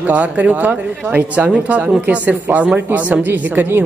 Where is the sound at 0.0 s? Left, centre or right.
Centre.